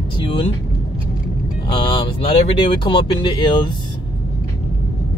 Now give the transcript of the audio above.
Tune. It's not every day we come up in the hills.